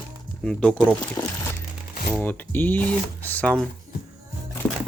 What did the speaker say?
до коробки. От, і сам.